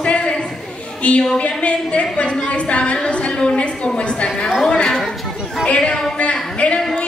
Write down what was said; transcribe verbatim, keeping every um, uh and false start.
Ustedes. Y obviamente pues no estaban los salones como están ahora. Era una, era muy